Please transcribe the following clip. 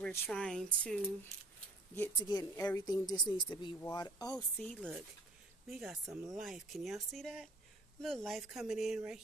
We're trying to get to getting everything just needs to be watered. Oh, see, look, we got some life. Can y'all see that? A little life coming in right